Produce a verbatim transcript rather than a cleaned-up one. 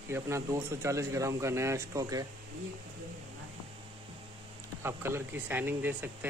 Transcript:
ये अपना दो सौ चालीस ग्राम का नया स्टॉक है। आप कलर की शाइनिंग दे सकते हैं।